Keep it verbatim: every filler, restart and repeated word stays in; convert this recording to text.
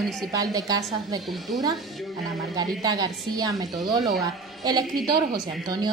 Municipal de Casas de Cultura, Ana Margarita García, metodóloga, el escritor José Antonio.